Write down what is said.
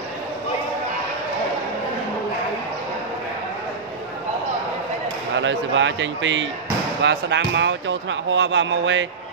បាទ ឥឡូវសេវាចេញពីបាទស្ដាំមកចូលថ្នាក់ហ័រ បាទមកវេ។